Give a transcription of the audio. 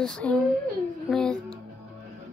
With.